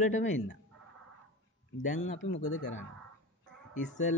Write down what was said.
මුලටම එන්න. දැන් අපි මොකද කරන්නේ? ඉස්සෙල්ලා.